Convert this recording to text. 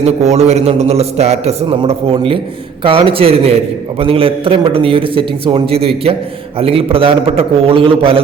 Call വരുന്നുണ്ടെന്നുള്ള status നമ്മുടെ ഫോണിൽ കാണിച്ചു തരുന്നതായിരിക്കും. അപ്പോൾ നിങ്ങൾ എത്രയും പെട്ടെന്ന് ഈ ഒരു സെറ്റിങ്സ് ഓൺ ചെയ്ത് വെക്കുക. അല്ലെങ്കിൽ പ്രധാനപ്പെട്ട കോളുകൾ പലതും.